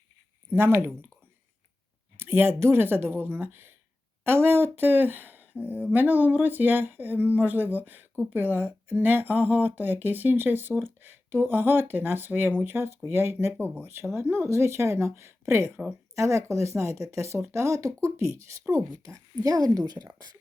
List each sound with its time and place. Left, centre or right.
0.5 s speech: right
2.1 s a woman's voice: right